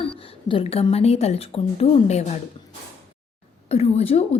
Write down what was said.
దుర్గమ్మని తలుచుకుంటూ ఉండేవాడు. రోజు.